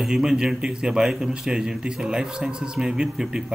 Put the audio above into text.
Human genetics या biochemistry या genetics या लाइफ साइंसेस में विद 55।